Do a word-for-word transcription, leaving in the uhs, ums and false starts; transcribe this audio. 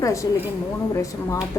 പ്രാവശ്യം അല്ലെങ്കിൽ മൂന്ന് പ്രാവശ്യം മാത്രം.